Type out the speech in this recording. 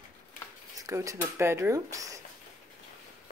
Let's go to the bedrooms.